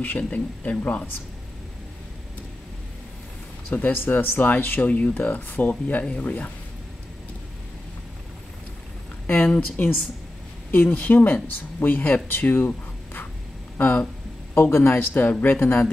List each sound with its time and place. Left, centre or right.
0.2 s speech: left
3.7 s speech: left
9.3 s speech: left
12.3 s writing: left
13.7 s speech: left
14.7 s speech: left